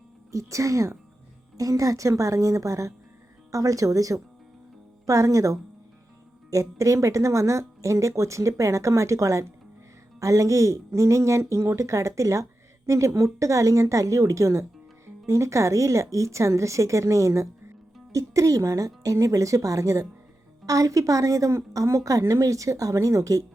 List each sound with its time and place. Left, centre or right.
0.3 s a woman's voice: right